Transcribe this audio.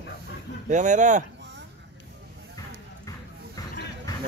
Ya merah.